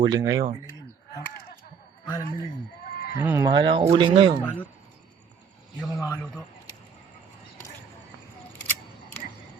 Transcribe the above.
Uling ngayon. Bilihin. Ha? Mahal ang bilihin. Mahal ang uling ngayon. Balot. Hindi ka makaluto.